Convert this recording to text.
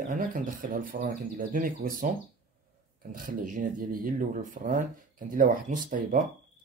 أنا كندخلها الفران، كندير لها demi-cuisson، كندخل العجينة ديالي هي الأولى الفران، كندير لها واحد نص طيبة.